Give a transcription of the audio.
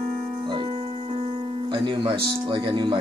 Like, I knew my